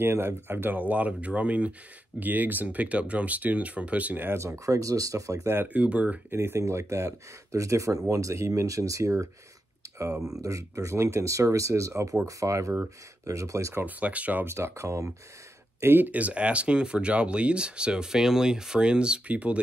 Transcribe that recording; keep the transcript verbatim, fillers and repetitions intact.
Again, I've, I've done a lot of drumming gigs and picked up drum students from posting ads on Craigslist, stuff like that, Uber, anything like that. There's different ones that he mentions here. Um, there's, there's LinkedIn Services, Upwork, Fiverr. There's a place called flex jobs dot com. Eight is asking for job leads. So family, friends, people that